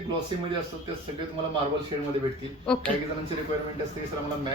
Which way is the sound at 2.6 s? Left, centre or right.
Centre.